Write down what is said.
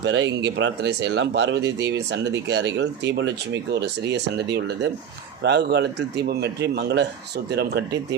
பெற இங்கே பிரார்த்தனை செய்யலாம். பார்வதி தேவியின் சன்னதிக்கு அருகில் தீபலட்சுமிக்கு ஒரு சிறிய சன்னதி உள்ளது. ராகு காலத்தில் தீபம் ஏற்றி மங்கள சூத்திரம் கட்டி.